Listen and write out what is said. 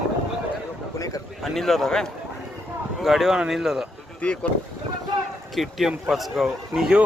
पुणेकर. अनिल दादा काय गाडीवान अनिल दादा. ती. KTM Pachgaon आणि ह्यो.